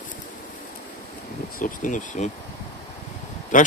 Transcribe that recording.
Вот, собственно, все. Так.